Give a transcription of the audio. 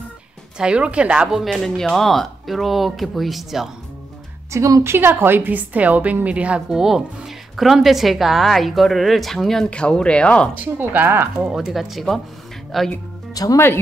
자, 요렇게 놔보면은요, 요렇게 보이시죠? 지금 키가 거의 비슷해요. 500mm 하고. 그런데 제가 이거를 작년 겨울에요, 친구가 어디 갔지 이거? 정말.